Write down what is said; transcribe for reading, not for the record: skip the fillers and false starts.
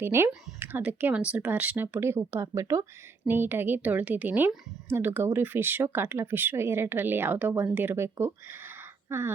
ಅದಕ್ಕೆ ಒಂದು ಸ್ವಲ್ಪ ಅರಿಶಿನ ಪುಡಿ, ಉಪ್ಪು ಹಾಕ್ಬಿಟ್ಟು ನೀಟಾಗಿ ತೊಳೆದಿದ್ದೀನಿ. ಅದು ಗೌರಿ ಫಿಶ್ಶು, ಕಾಟ್ಲ ಫಿಶ್ಶು ಎರಡರಲ್ಲಿ ಯಾವುದೋ ಒಂದಿರಬೇಕು.